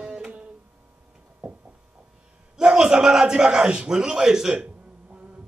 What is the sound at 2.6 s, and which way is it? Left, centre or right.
Speech, centre.